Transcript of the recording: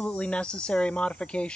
Absolutely necessary modification.